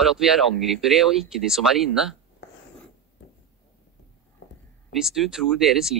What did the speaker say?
At vi er angripere og ikke de som er inne. Hvis du tror deres.